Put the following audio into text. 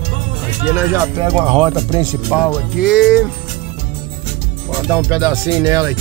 Aqui nós já pegamos a rota principal aqui. Vou andar um pedacinho nela aqui.